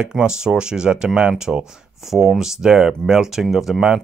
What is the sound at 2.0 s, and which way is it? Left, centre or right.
Speech, centre.